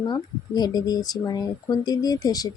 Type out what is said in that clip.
ঘেঁটে দিয়েছি, মানে খুন্তি দিয়ে থেসে।